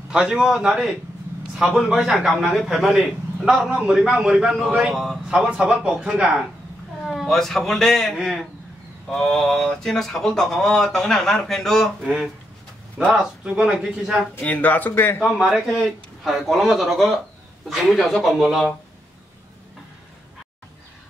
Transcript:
Thajingo nari sabun bai jang kam nangwi phaimani. Norokno murima murima nugwi sabul sabul pok thangkha ang. O sabul de. O chino sabul tong o tong nang nar phendo. Dara asuk chugo nang ki kisa. Indo asuk de. To mare khe hai koloma jorogo jumi jojo komolo.